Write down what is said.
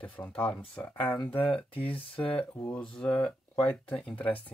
the front arms, and this was quite interesting.